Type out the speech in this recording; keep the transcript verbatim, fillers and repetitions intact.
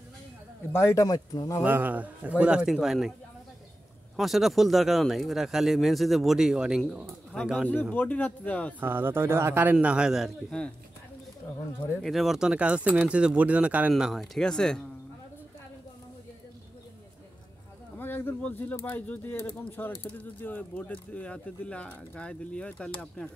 এই বাড়িটা মারতো না? হ্যাঁ হ্যাঁ, ফুল আর্থিং পায় নাই। সমস্যাটা ফুল দরকারও নাই, ওটা খালি মেন সুইচে body wiring grounding বডির হাতে দেওয়া আছে। হ্যাঁ, যাতে ওইটা কারেন্ট না হয়ে যায় আর কি। হ্যাঁ, তখন ঘরে এটার বর্তমানে কাজ হচ্ছে মেন সুইচে বডি যেন কারেন্ট না হয়, ঠিক আছে? আমাকে একজন বলছিল ভাই যদি এরকম সরাসরি যদি ওই বোর্ডে হাতে দিলে গায়ে দিলে হয় তাহলে আপনি।